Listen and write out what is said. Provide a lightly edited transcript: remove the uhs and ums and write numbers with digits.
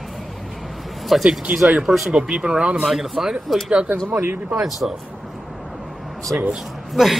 If I take the keys out of your purse and go beeping around, am I going to find it? Look, you got all kinds of money. You'd be buying stuff. Singles.